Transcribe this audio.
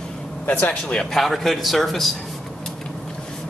That's actually a powder coated surface.